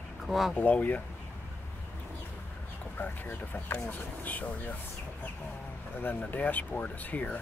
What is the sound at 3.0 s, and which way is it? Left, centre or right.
Speech, left.